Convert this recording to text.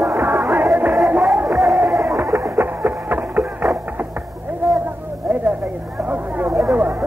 هيدا يا خيي.